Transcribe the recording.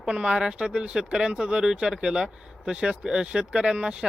पण महाराष्ट्रातील शेतकऱ्यांचा जर विचार केला तर शेतकऱ्यांना.